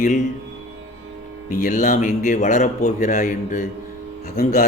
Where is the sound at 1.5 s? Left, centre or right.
Left.